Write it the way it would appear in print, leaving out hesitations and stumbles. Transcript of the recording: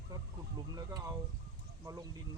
ก็ขุดหลุมแล้วก็เอา มาลงดิน